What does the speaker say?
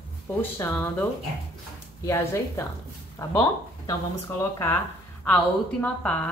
Puxando e ajeitando, tá bom? Então, vamos colocar a última parte.